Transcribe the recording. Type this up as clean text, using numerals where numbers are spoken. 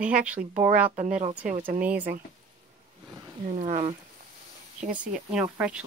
They actually bore out the middle too. It's amazing. And you can see, you know, fresh